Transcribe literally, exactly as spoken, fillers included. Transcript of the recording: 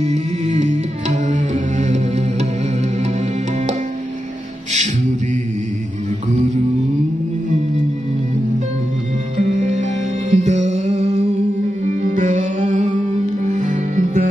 সুরের গুরু দাও দাও।